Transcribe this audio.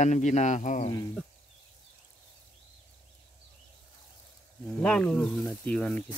बिना हो। लानु। नतिवन के।